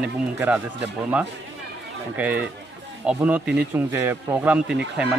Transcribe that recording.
Ani bumung khe Rajesh Debbarma. Hwnkhe obono tini chwng je program tini khlaimani.